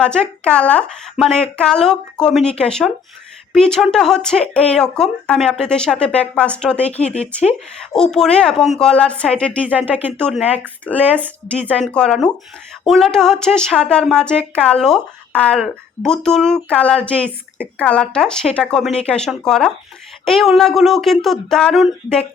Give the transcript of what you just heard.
মাঝে কালা মানে কালো কমিউনিকেশন। পিছনটা হচ্ছে এইরকম। আমি আপনাদের সাথে ব্যাক পাশটাও দেখিয়ে দিচ্ছি। উপরে এবং গলার সাইডের ডিজাইনটা কিন্তু নেকলেস ডিজাইন করানো। ওড়নাটা হচ্ছে সাদার মাঝে কালো আর বোতল কালার যেই কালারটা সেটা কমিউনিকেশন করা। এই ওড়নাগুলো কিন্তু দারুণ দেখতে।